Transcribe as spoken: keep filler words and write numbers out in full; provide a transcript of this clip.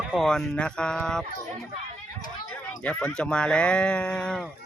ผ่อนนะครับผม เดี๋ยวฝนจะมาแล้ว